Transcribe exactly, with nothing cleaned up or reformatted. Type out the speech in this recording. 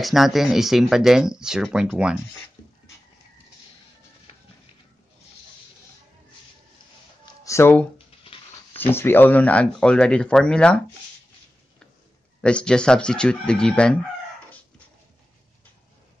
X natin is same pa din, zero point one. So, since we all know na already the formula, let's just substitute the given.